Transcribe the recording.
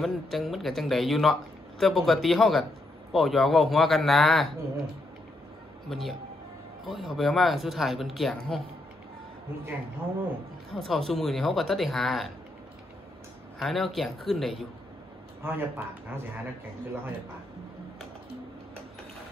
มันก็จั่งใดอยู่เนาะ แต่ปกติเฮาก็เว้าหยอกเว้าหัวกันนะ บัดนี้ โอ้ย เอาไปเอามาสุดท้ายเพิ่นแกล้งเฮา มันแกล้งเฮา เฮาเฒ่าซุมื้อนี้เฮาก็ทันได้หาแนวแกล้งคืนได้อยู่ เฮาอย่าปากนะ เฮาสิหาแนวแกล้งคืนแล้วเฮาอย่าปาก